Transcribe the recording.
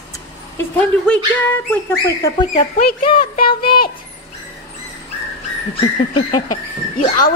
It's time to wake up, wake up, wake up, wake up, wake up, Velvet! You always